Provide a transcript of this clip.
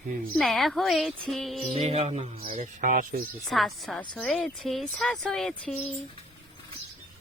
নেয়া হয়েছে। নেহা না, এটা শ্বাস হয়েছে। শ্বাস শ্বাস হয়েছে, শ্বাস হয়েছে।